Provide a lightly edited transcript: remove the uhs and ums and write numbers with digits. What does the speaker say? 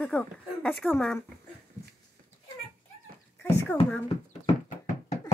Go, go. Let's go, Mom. Let's go, Mom.